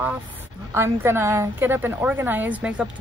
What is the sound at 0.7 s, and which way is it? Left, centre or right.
A woman's voice, centre.